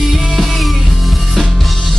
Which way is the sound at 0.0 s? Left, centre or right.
Centre.